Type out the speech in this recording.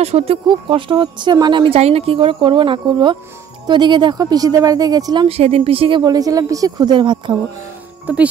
সত্যি খুব কষ্ট হচ্ছে, মানে আমি জানি না কী করে করবো না করবো। তো ওদিকে দেখো পিসিদের বাড়িতে গেছিলাম, সেদিন পিসিকে বলেছিলাম পিসি খুদের ভাত খাবো, তো পিসি।